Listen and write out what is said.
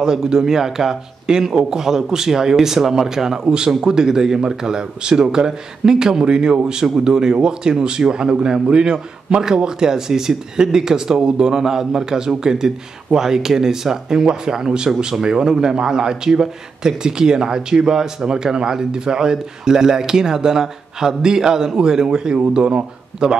Gudoomiyaha ka in uu kooxda kusii hayo, isla markaana uusan ku degdegin marka la eego. Sidoo kale ninka Mourinho uu isagu doonayo waqti inuu siiyo. Waxaan ognahay Mourinho marka waqti aad siisid, xiddig kasta uu doonana aad markaas u keentid, waxay keenaysaa in wax fiican uu isagu sameeyo. Waan ognahay macalin cajiiba, tactikiyan cajiiba, isla markaana macalin difaaceed, laakiin haddana haddii aadan u helin wixii uu doono dabcan.